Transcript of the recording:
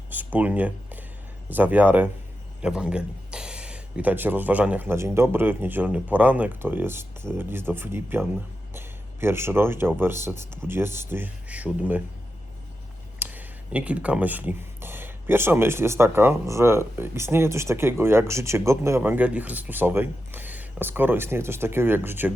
Wspólnie za wiarę Ewangelii. Witajcie w rozważaniach na dzień dobry, w niedzielny poranek. To jest list do Filipian, pierwszy rozdział, werset 27. I kilka myśli. Pierwsza myśl jest taka, że istnieje coś takiego jak życie godne Ewangelii Chrystusowej, a skoro istnieje coś takiego jak życie